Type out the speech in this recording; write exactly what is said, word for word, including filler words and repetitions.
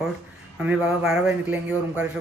Mummy papa बारह बजे निकलेंगे और ओमकारेश्वर।